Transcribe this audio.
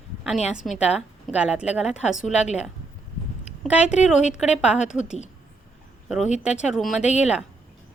आणि अस्मिता गालातल्या गालात हसू लागल्या. गायत्री रोहितकडे पाहत होती. रोहित त्याच्या रूममध्ये गेला.